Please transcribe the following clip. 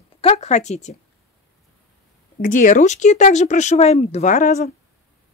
Как хотите. Где ручки также прошиваем 2 раза.